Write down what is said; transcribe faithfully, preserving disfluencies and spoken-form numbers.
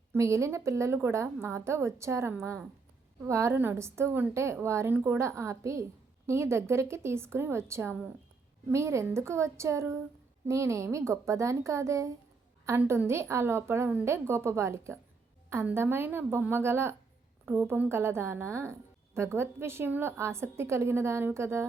మిగిలిన పిల్లలు కూడా మాతో వచ్చారమ్మా. వారు నడుస్తూ ఉంటే వారిని కూడా ఆపి నీ దగ్గరికి తీసుకుని వచ్చాము. మీరెందుకు వచ్చారు? నేనేమి గొప్పదాని కాదే అంటుంది ఆ లోపల ఉండే గోపబాలిక. అందమైన బొమ్మగల రూపం కలదానా, భగవత్ విషయంలో ఆసక్తి కలిగిన దానివి కదా.